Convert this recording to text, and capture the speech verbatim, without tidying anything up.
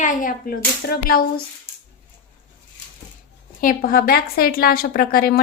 आहे आपलं दुसरं ब्लाऊज. हे पहा, बॅक साईडला अशा प्रकारे.